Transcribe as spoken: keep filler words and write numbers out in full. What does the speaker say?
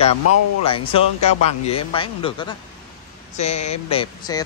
Cà Mau, Lạng Sơn, Cao Bằng gì em bán cũng được hết á. Xe em đẹp, xe.